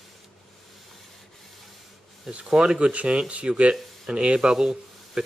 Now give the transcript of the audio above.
There's quite a good chance you'll get an air bubble.